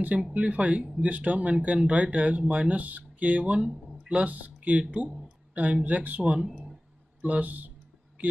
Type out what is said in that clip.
Simplify this term and can write as minus k1 plus k2 times x1 plus k.